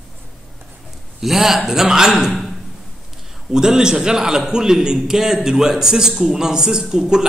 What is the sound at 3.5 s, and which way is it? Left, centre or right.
A man's voice, centre.